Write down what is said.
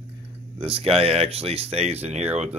This guy actually stays in here with